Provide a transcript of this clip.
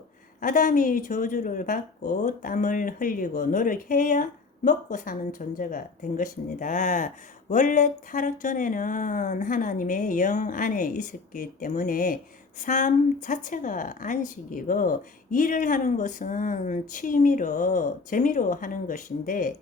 아담이 저주를 받고 땀을 흘리고 노력해야 먹고 사는 존재가 된 것입니다. 원래 타락 전에는 하나님의 영 안에 있었기 때문에 삶 자체가 안식이고 일을 하는 것은 취미로 재미로 하는 것인데.